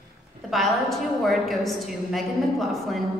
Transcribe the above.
The Biology Award goes to Megan McLaughlin,